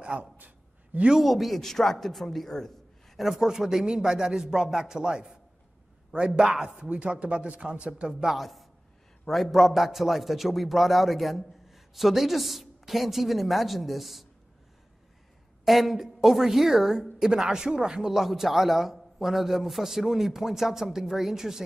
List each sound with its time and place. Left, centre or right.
0.0 s a sound: right
0.9 s a man's voice: centre
1.2 s a man's voice: centre
3.3 s a woman's voice: centre
8.4 s a man's voice: centre
15.6 s a woman's voice: centre